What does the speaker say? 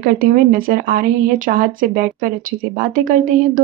करते हुए नजर आ रहे हैं। चाहत से बैठकर अच्छे से बातें करते हैं।